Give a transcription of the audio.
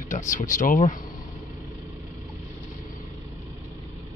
Get that switched over.